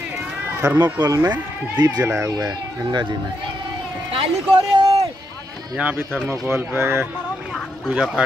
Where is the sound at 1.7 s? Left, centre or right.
Right.